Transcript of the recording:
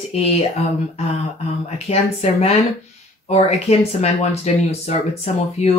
A Cancer man or a Cancer man wanted a new start with some of you.